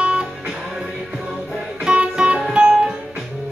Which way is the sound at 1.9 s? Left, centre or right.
Centre.